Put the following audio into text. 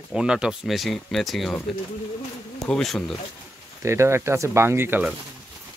ওড়না tops matching হবে, খুবই সুন্দর। তো এটাও একটা আছে বাঙ্গি কালার।